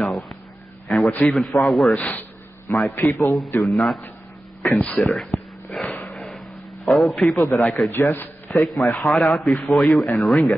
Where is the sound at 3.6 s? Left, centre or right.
Centre.